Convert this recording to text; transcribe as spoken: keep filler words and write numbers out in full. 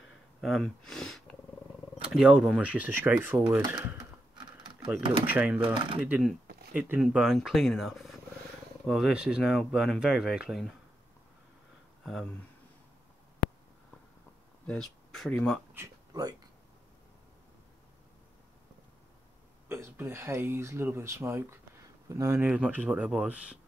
Um, the old one was just a straightforward, like, little chamber. It didn't it didn't burn clean enough. Well, this is now burning very, very clean. Um, there's pretty much like there's a bit of haze, a little bit of smoke, but nowhere near as much as what there was.